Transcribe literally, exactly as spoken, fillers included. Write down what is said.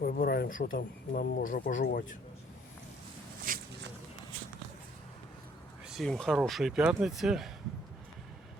Вибираємо, що там нам можна пожувати. Всім хорошої п'ятниці.